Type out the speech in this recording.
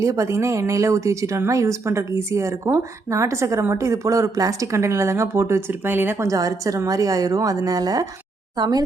பார்த்தீங்கன்னா எண்ணெயில் ஊற்றி வச்சுட்டோம்னா யூஸ் பண்ணுறதுக்கு ஈஸியாக இருக்கும். நாட்டு சக்கரை மட்டும் இது போல் ஒரு பிளாஸ்டிக் கண்டெய்னரில் தாங்க போட்டு வச்சுருப்பேன். இல்லைன்னா கொஞ்சம் அரிச்சிற மாதிரி ஆயிரும். அதனால சமையல்.